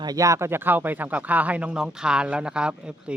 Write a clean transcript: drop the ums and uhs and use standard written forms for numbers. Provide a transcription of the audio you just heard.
ย่าก็จะเข้าไปทำกับข้าวให้น้องๆทานแล้วนะครับ FC.